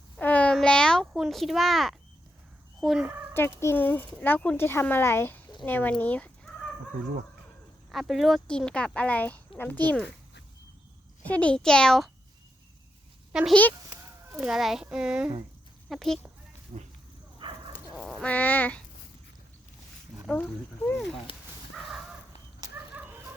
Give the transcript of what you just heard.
เออแล้วคุณคิดว่า คุณจะกินแล้วคุณจะทำอะไรในวันนี้ เอาไปลวก เอาไปลวกกินกับอะไร น้ำจิ้มใช่ดิแจวน้ำพริกหรืออะไรเออน้ำพริกมา โอ้ ถือไปป้า